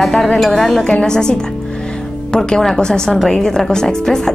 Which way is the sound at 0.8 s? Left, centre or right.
Centre.